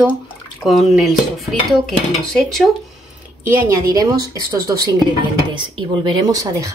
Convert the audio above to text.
Con el sofrito que hemos hecho y añadiremos estos dos ingredientes y volveremos a dejar.